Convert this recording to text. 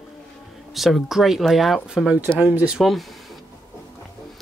So a great layout for motorhomes, this one.